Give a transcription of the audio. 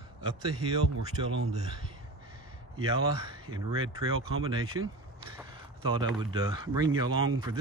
Up the hill, we're still on the yellow and red trail combination. I thought I would bring you along for